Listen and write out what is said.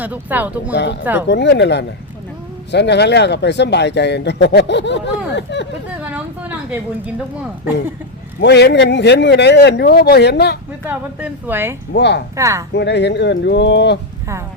ทุกเช้าทุกมื้อทุกเช้า ไปกดเงินนั่นล่ะน่ะสันอาหารแล้วก็ไปสำบายใจ ทุกมื้อไปซื้อขนมสู้น้องใจบุญกินทุกมื้อ บ่เห็นกันเห็นมือใดเอิ้นอยู่บ่เห็นเนาะ มื้อเช้ามันตื่นสวย บ่ ค่ะ มือใดเห็นเอิ้นอยู่ ค่ะ